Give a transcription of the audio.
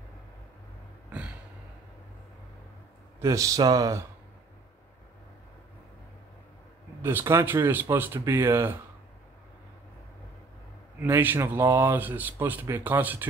This country is supposed to be a nation of laws. It's supposed to be a constitutional.